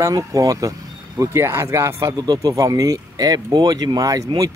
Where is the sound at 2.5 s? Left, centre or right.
Right.